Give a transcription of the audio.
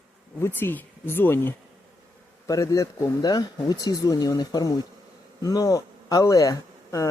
В цій зоні перед льотком, да? В цій зоні вони формують. Но, але.